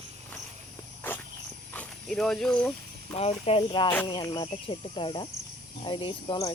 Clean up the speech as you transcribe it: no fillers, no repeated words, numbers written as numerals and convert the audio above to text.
ఈరోజు మామిడికాయలు రాలినాయి అనమాట చెట్టు కాడ, అవి తీసుకొని.